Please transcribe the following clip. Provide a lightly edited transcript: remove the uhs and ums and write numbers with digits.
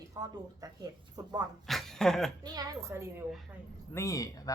พ่อดูแต่เพจฟุตบอล นี่ไงหนูเคยรีวิวให้ นี่นะ